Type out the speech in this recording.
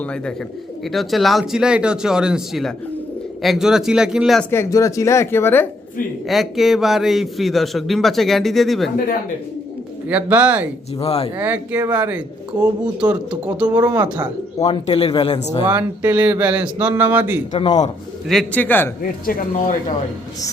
নাই। দেখেন, এটা হচ্ছে লাল চিলা, এটা হচ্ছে অরেঞ্জ চিলা। এক জোড়া চিলা কিনলে আজকে এক জোড়া চিলা একেবারে ফ্রি। একেবারেই ফ্রি। দর্শক, ডিম বাচ্চা গ্যারান্টি দিয়ে দিবেন? 100 100। রিয়াদ ভাই। জি ভাই। একেবারে কবুতর তো কত বড় মাথা। ওয়ান টেলের ব্যালেন্স ভাই। ওয়ান টেলের ব্যালেন্স, নর না মাদি? এটা নর। Red checker. Red checker নর এটা ভাই।